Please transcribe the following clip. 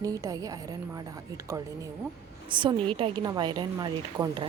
ನೀಟಾಗಿ ಐರನ್ ಮಾಡಿ ಇಟ್ಕೊಳ್ಳಿ ನೀವು. ಸೊ ನೀಟಾಗಿ ನಾವು ಐರನ್ ಮಾಡಿ ಇಟ್ಕೊಂಡ್ರೆ.